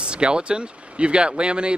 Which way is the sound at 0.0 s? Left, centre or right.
Right.